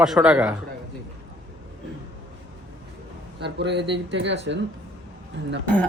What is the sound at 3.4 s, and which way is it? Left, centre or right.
Speech, right.